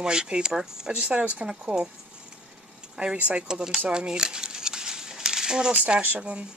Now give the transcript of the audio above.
White paper. I just thought it was kind of cool. I recycled them, so I made a little stash of them.